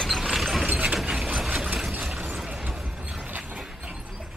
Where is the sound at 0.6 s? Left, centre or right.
Right.